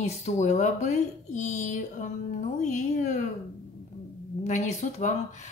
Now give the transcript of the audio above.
Не стоило бы, и, ну и нанесут вам